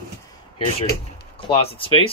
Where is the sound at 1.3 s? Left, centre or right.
Left.